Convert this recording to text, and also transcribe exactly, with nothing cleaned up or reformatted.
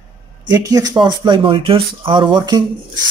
A T X power supply monitors are working.